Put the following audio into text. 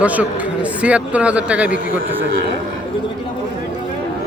দর্শক, 76,000 টাকায় বিক্রি করতেছে।